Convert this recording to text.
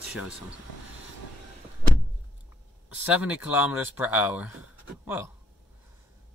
Show something. 70 kilometers per hour. Well,